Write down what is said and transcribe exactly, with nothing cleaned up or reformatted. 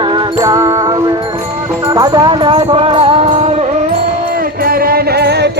द्यावे. कदा न पडावे चरण.